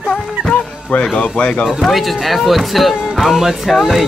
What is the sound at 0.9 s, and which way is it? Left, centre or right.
Speech, left.